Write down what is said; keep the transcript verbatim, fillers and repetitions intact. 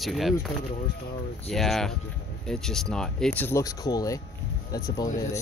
You Too heavy. lose quite a bit of horsepower. It's Yeah. Just not It's just not. It just looks cool, eh? That's about it, eh?